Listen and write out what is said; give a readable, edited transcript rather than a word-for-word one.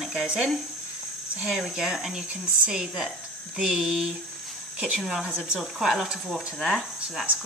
It goes in. So here we go, and you can see that the kitchen roll has absorbed quite a lot of water there, so that's